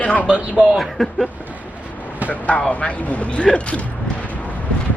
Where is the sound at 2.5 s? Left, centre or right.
Left.